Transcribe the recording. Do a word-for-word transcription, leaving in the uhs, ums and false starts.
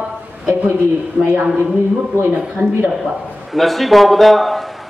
ꯑꯩꯈꯣꯏꯒꯤ ꯃꯌꯥꯝꯒꯤ ꯃꯤꯍꯨꯠ ꯑꯣꯏꯅ ꯈꯟꯕꯤꯔꯛꯄ꯫ ꯉꯁꯤ ꯐꯥꯎꯕꯗ।